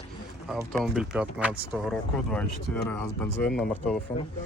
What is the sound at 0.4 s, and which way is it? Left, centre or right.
Speech, centre.